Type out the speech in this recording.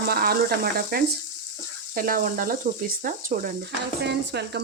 ఆలు టమాటా ఫ్రెండ్స్ ఎలా వండాలో చూపిస్తా చూడండి. Hi friends, welcome.